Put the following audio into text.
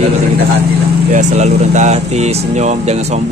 Rendah hati lah. Ya, selalu rendah hati, senyum, jangan sombong.